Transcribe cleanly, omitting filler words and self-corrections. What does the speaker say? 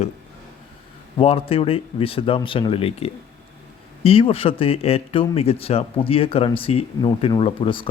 വാർത്തയുടെ വിശദാംശങ്ങളിലേക്ക്. ഈ വർഷത്തെ ഏറ്റവും മികച്ച പുതിയ കറൻസി നോട്ടിനുള്ള പുരസ്കാരം.